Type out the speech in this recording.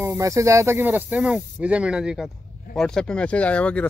Message आया था कि मैं रास्ते में हूँ, विजय मीणा जी का, तो व्हाट्सएप पे मैसेज आया हुआ कि।